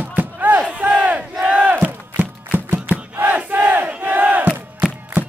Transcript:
SCGR! SCGR!